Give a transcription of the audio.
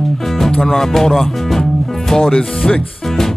Turned around and bought a 46.